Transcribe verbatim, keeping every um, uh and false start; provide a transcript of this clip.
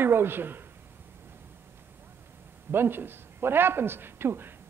Erosion. Bunches. What happens to